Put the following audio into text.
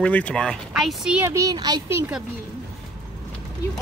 We leave tomorrow. I see a bean, I think a bean.